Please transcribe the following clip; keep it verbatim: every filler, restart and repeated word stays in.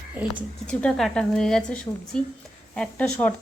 এই যে কিছুটা কাটা হয়ে গেছে সবজি, একটা শর্ত।